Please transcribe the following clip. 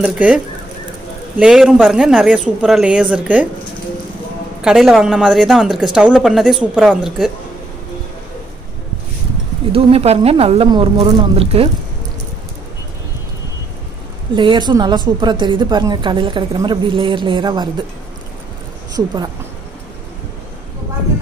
வந்திருக்கு. லேயரும் பாருங்கள், நிறைய சூப்பராக லேயர்ஸ் இருக்குது. கடையில் வாங்கின மாதிரியே தான் வந்திருக்கு. ஸ்டவ்வில் பண்ணதே சூப்பராக வந்திருக்கு. இதுவுமே பாருங்கள், நல்ல மொறு மொறுன்னு வந்திருக்கு. லேயர்ஸும் நல்லா சூப்பராக தெரியுது பாருங்கள். கடையில் கிடைக்கிற மாதிரி இப்படி லேயர் லேயராக வருது சூப்பராக.